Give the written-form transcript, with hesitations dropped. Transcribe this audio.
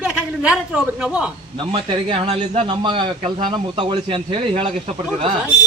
ಬೇಕಾಗಿಲ್ಲ, ಯಾರ ಹತ್ರ ಹೋಗ್ಬೇಕು ನಾವು? ನಮ್ಮ ತೆರಿಗೆ ಹಣಲಿಂದ ನಮ್ಮ ಕೆಲಸನ ಮುಕ್ತಗೊಳಿಸಿ ಅಂತ ಹೇಳಿ ಹೇಳಕ್ ಇಷ್ಟಪಡ್ತೀರಾ?